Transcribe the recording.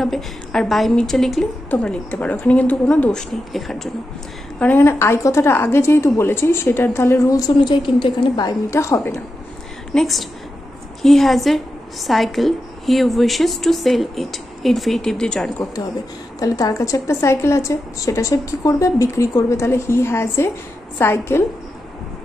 হবে। আর বাই মিটা লিখলে তোমরা লিখতে পারো, এখানে কিন্তু কোনো দোষ নেই লেখার জন্য, কারণ এখানে আই কথাটা আগে যেহেতু বলেছি, সেটার তাহলে রুলস অনুযায়ী কিন্তু এখানে বাই মিটা হবে না। Next, he has a cycle, he wishes to sell it, infinitive দিয়ে জয়েন করতে হবে। তাহলে তার কাছে একটা সাইকেল আছে, সেটা সে কী করবে? বিক্রি করবে। তাহলে he has a cycle.